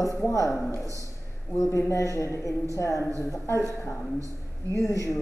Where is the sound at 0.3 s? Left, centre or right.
Left.